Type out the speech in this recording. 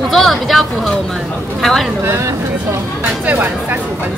福州的比较符合我们台湾人的胃。没错，最晚35分。